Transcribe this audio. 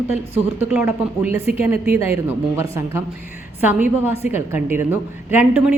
സുഹൃത്തുക്കളോടൊപ്പം ഉല്ലസിക്കാനെത്തിയതായിരുന്നു മൂവർ സംഘം. സമീപവാസികൾ കണ്ടിരുന്നു. 2 മണി.